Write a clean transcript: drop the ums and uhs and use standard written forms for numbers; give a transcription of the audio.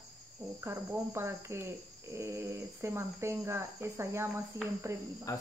o carbón para que se mantenga esa llama siempre viva.